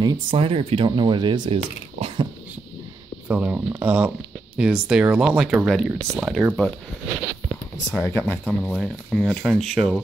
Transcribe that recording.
Slider, if you don't know what it is, is fell down. Is they are a lot like a red-eared slider, but sorry, I got my thumb in the way. I'm gonna try and show.